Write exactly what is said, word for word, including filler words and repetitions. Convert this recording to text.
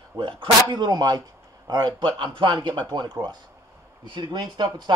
with a crappy little mic. All right, but I'm trying to get my point across. You see the green stuff? It's